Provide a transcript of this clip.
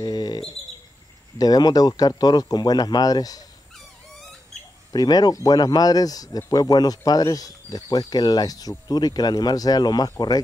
Debemos de buscar toros con buenas madres. Primero buenas madres, después buenos padres, después que la estructura y que el animal sea lo más correcto.